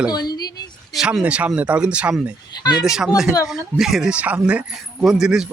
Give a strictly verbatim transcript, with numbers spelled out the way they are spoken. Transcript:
কোন জিনিস? সামনে, সামনে, তাও কিন্তু সামনে, মেয়েদের সামনে। বলতে পারবো না। মেয়েদের সামনে কোন জিনিস?